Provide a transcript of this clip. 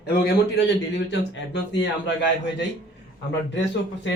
এবং এমনটি নয় যে delivery charge advance নিয়ে আমরা গায়েব হয়ে যাই, আমরা ড্রেসও।